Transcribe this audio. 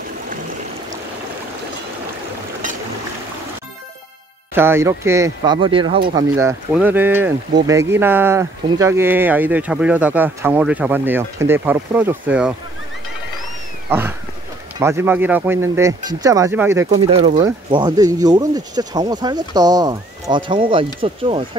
자, 이렇게 마무리를 하고 갑니다. 오늘은 뭐 메기나 동자개 아이들 잡으려다가 장어를 잡았네요. 근데 바로 풀어줬어요. 아, 마지막이라고 했는데 진짜 마지막이 될 겁니다, 여러분. 와, 근데 요런데 진짜 장어 살겠다. 아, 장어가 있었죠?